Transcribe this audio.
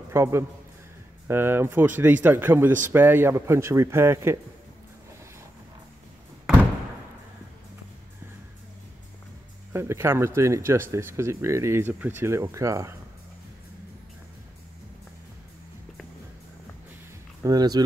Problem. Unfortunately, these don't come with a spare. You have a puncture repair kit. I hope the camera's doing it justice, because it really is a pretty little car. And then as we